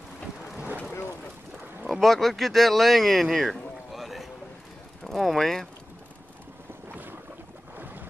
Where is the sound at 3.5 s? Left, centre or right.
Centre.